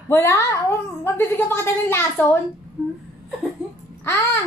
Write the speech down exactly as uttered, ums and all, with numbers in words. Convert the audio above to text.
Wala? Um, Mabibigyan pa kita ng lason? Ah!